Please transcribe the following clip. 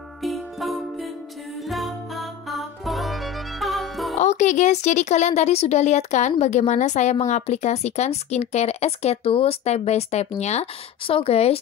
Oke guys, jadi kalian tadi sudah lihat kan bagaimana saya mengaplikasikan skincare SK-II step by stepnya. So guys,